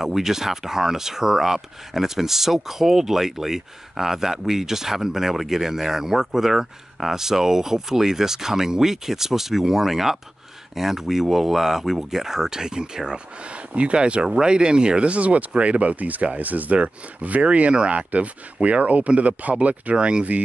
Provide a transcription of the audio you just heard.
We just have to harness her up, and it's been so cold lately that we just haven't been able to get in there and work with her. So hopefully this coming week, it's supposed to be warming up, and we will get her taken care of. You guys are right in here. This is what's great about these guys, is they're very interactive. We are open to the public during the